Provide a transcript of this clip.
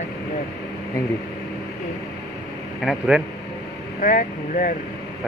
Ning ndi? Enak duren? Reguler.